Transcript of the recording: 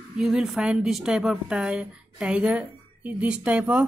You will find this type of tiger, this type of.